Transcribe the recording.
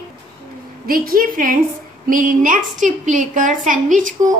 देखिए फ्रेंड्स, मेरी next tip लेकर सैंडविच को।